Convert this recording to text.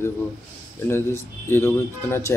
देखो ये देखो कितना अच्छा।